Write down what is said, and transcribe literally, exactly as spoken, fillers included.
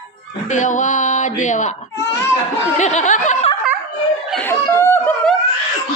देवा देवा.